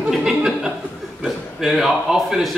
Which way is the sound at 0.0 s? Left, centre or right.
Centre.